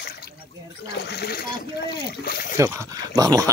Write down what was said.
Vamos.